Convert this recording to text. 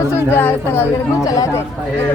కొంచెం జాగ్రత్తగా ఇక్కడ కూర్చోలేతే.